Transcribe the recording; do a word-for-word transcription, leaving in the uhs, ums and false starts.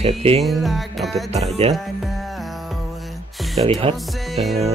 Setting, update ntar aja. Kita lihat eh,